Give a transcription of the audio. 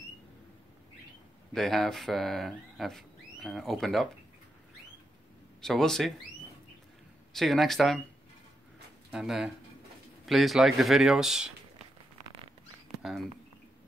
They have opened up. So we'll see. See you next time. And please like the videos and.